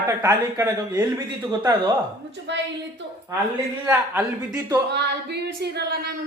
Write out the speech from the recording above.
ಖಾಲಿ ಕಡೆ ಎಲ್ಲಿ ಬಿದ್ದಿತ್ತು ಗೊತ್ತಾ ಅದು? ಮುಚ್ಚು ಬಾಯಿ, ಇಲ್ಲಿತ್ತು. ಅಲ್ಲಿರ್ಲಿಲ್ಲ, ಅಲ್ಲಿ ಬಿದ್ದಿತ್ತು. ಅಲ್ಲಿ ಬೀಳ್ಸಿರಲ್ಲ ನಾನು.